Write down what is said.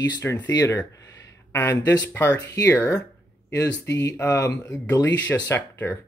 Eastern Theater. And this part here is the Galicia sector.